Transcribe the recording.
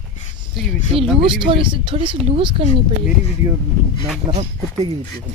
ये लूज थोड़ी सी लूज करनी पड़ेगी। मेरी वीडियो ना बना, कुत्ते की वीडियो।